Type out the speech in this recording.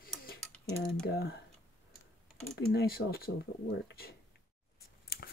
And it would be nice also if it worked.